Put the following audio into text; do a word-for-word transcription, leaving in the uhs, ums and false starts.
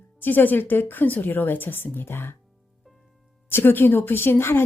찢어질 듯 큰 소리로 외쳤습니다. 지극히 높으신 하나님.